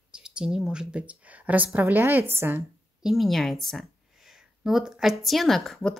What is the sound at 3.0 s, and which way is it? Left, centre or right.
Speech, centre.